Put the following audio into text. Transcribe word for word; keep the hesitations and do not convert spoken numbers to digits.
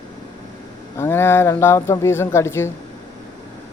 അങ്ങനെ രണ്ടാമത്തെ പീസും കടിച്ച്.